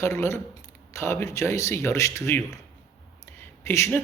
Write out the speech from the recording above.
Karıları tabir caizse yarıştırıyor. Peşine.